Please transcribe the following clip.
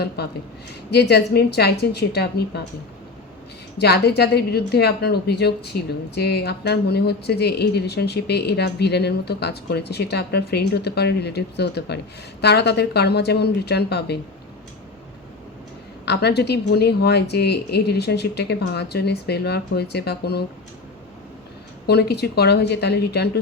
পাবেন। যে জাজমেন্ট চাইছেন সেটা আপনি পাবেন। যাদের যাদের বিরুদ্ধে আপনার অভিযোগ ছিল যে আপনার মনে হচ্ছে যে এই রিলেশনশিপে এরা ভিলেনের মতো কাজ করেছে, সেটা আপনার ফ্রেন্ড হতে পারে, রিলেটিভস হতে পারে, তারা তাদের কর্মা যেমন রিটার্ন পাবেন। আপনার যদি মনে হয় যে এই রিলেশনশিপটাকে ভাঙার জন্য স্পেল ওয়ার্ক হয়েছে বা কোনো কোনো কিছু করা হয়েছে, তাহলে রিটার্ন টু।